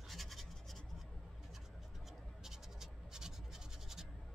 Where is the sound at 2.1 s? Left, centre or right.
Centre.